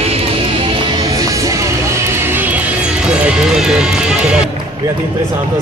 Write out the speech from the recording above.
Wird interessanter.